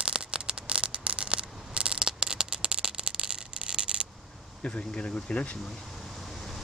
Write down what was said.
If I can get a good connection, like.